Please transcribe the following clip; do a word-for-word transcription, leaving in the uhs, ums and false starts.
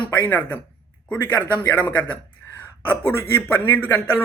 పైన అర్థం, కుడికి అర్థం, ఎడమకి అర్థం. అప్పుడు ఈ పన్నెండు గంటలు.